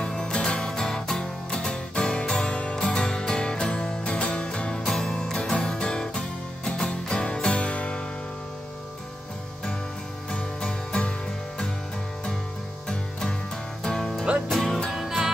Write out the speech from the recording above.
But you and I.